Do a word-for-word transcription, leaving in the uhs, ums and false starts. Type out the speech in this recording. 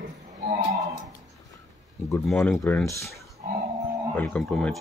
Good morning friends, welcome to my.